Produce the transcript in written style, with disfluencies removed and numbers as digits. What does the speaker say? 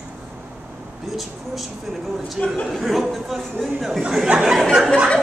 Bitch, of course you finna go to jail. You broke the fucking window.